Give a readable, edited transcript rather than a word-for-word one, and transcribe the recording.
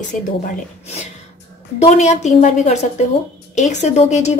इसे 2 बार लें, 2 नहीं आप 3 बार भी कर सकते हो। 1 से 2 kg।